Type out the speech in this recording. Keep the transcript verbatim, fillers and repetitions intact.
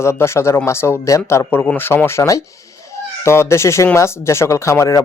হাজার দশ হাজারও মাছও দেন, তারপর কোনো সমস্যা নাই। তো দেশি শিং মাছ যে সকল খামারিরা।